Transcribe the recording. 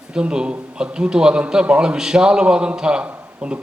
ಇದೊಂದು ಅದ್ಭುತವಾದಂಥ, ಬಹಳ ವಿಶಾಲವಾದಂಥ ಒಂದು.